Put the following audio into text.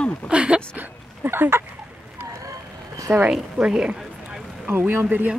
It's all right, we're here. Oh, are we on video?